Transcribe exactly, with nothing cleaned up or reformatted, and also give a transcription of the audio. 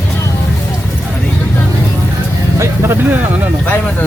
Ay, nakabili na ng ano, no? Kaya mo.